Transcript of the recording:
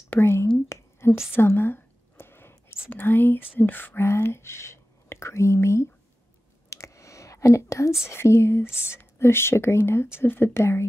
Spring and summer. It's nice and fresh and creamy, and it does fuse those sugary notes of the berry.